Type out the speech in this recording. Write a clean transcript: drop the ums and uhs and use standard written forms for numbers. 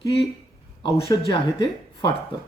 की औषध जे आहे ते फाटतं.